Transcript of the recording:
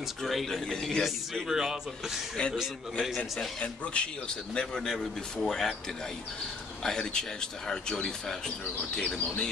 Great. Yeah, he's super awesome. There's some amazing stuff. And Brooke Shields had never, never before acted. I had a chance to hire Jodie Foster or Tatum O'Neal.